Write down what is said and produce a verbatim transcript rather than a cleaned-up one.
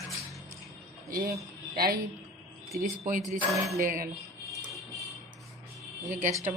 এ প্রায় তিরিশ পঁয়ত্রিশ মিনিট লেগে গেল। এই গ্যাসটা।